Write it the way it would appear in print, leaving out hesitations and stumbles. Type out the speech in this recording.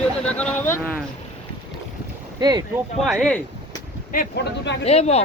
দেখানো হবে। হ্যাঁ। এই টোপা, এই ফটো দুটো আগে। এ।